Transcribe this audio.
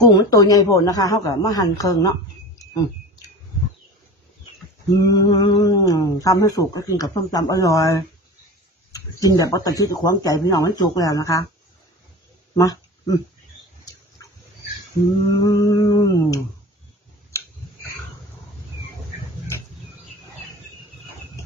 กุ้งมันตัวใหญ่โพดนะคะ เฮาก็มาหั่นครึ่งเนาะ ทำให้สุกก็กินกับส้มตำอร่อย กินแบบบ่ต้องคิดขวางใจพี่น้อง มันสุกแล้วนะคะ มา